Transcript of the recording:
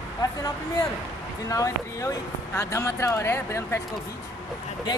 É a final primeiro. Final entre eu e Adama Traoré, Breno Petkovic.